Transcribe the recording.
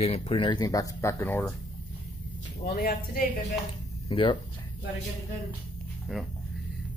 Putting everything back in order. We only have today, baby. Yep. Gotta get it done. Yeah.